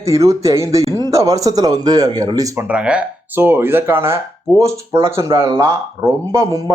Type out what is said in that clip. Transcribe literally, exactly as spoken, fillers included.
இருபத்தி ஐந்து இந்த வருஷத்துல வந்து அவங்க ரிலீஸ் பண்றாங்க. ஸோ இதற்கான போஸ்ட் ப்ரொடக்ஷன் வேலைலாம் ரொம்ப மும்முரமாக.